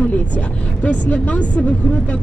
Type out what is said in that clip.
Столетия. После массовых рубок.